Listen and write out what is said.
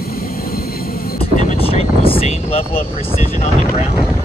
To demonstrate the same level of precision on the ground.